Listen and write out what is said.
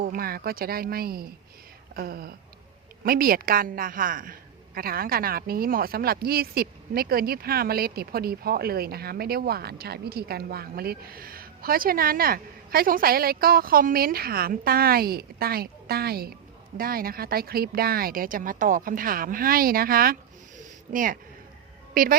มาก็จะได้ไม่เบียดกันนะคะกระถางขนาดนี้เหมาะสำหรับ 20 ไม่เกิน 25 เมล็ดนี่พอดีเพาะเลยนะคะ ไม่ได้หว่านใช้วิธีการวางเมล็ด เพราะฉะนั้นน่ะใครสงสัยอะไรก็คอมเมนต์ถามใต้ ได้นะคะ ใต้คลิปได้ เดี๋ยวจะมาตอบคำถามให้นะคะ เนี่ย ปิดไว้